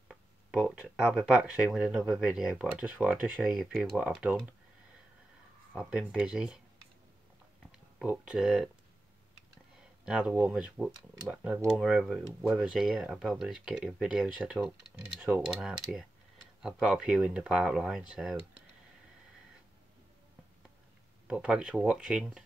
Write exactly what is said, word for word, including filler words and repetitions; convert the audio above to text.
But I'll be back soon with another video, but I just wanted to show you a few what I've done. I've been busy, but uh, now the warmer's, the warmer weather's here, I'll probably just get your video set up and sort one out for you. I've got a few in the pipeline, so. But thanks for watching.